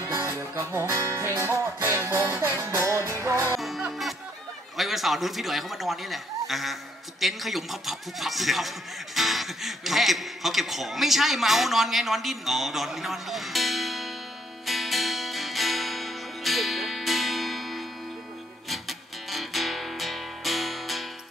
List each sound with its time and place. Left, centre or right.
0.1 s music: right
3.5 s music: centre
4.7 s a man's voice: centre
14.7 s music: centre